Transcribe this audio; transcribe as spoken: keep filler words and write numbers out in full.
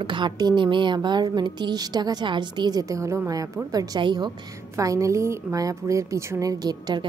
ঘাটে নেমে আবার মানে তিরিশ টাকা চার্জ দিয়ে যেতে হলো মায়াপুর। বাট যাই হোক, ফাইনালি মায়াপুরের পিছনের গেটটার।